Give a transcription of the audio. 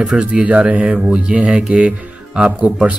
Benefits दिए जा रहे हैं वो ये हैं कि आपको।